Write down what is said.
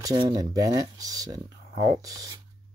And Bennett and Holtz.